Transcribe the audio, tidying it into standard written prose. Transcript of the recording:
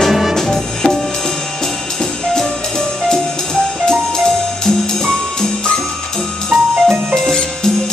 (no speech)